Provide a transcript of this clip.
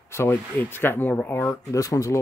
So it's got more of an arc. This one's a little